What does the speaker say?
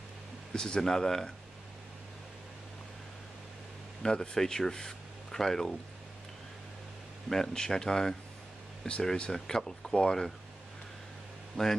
This is another feature of Cradle Mountain Chateau, is there is a couple of quieter